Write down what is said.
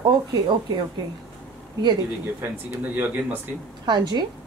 Okay okay okay, ये देखिए fancy के अंदर, ये अगेन मसलिन। हाँ जी।